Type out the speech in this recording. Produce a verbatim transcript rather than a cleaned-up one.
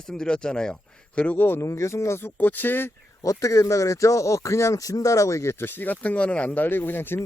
말씀드렸잖아요. 그리고 눈개승마 수꽃이 어떻게 된다 그랬죠? 어, 그냥 진다라고 얘기했죠. 씨 같은 거는 안 달리고 그냥 진다.